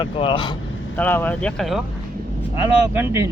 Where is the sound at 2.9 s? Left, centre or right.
Centre.